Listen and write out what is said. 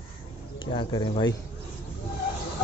क्या करें भाई।